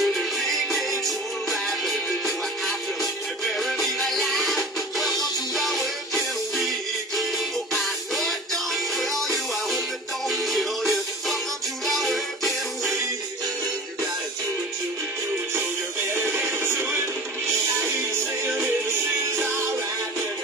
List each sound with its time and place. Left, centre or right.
0.0 s music: centre
16.2 s synthetic singing: right